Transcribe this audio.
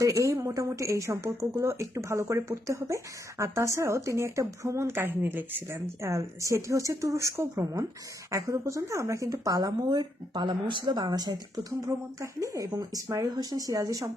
এই মোটামুটি এই সম্পর্কগুলো একটু ভালো করে পড়তে হবে। আর তাছাড়াও তিনি একটা ভ্রমণ কাহিনী লিখছিলেন, সেটি হচ্ছে তুরস্ক ভ্রমণ। এখনো পর্যন্ত আমরা কিন্তু পালামৌ ছিল বাংলা সাহিত্যের প্রথম ভ্রমণ কাহিনী এবং ইসমাইল হোসেন সিরাজী।